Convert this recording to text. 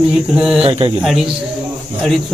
इकडं काय काय गेलं? अडीच अडीच.